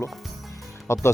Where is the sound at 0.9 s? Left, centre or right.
Left.